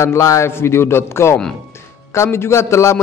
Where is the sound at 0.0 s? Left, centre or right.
Left.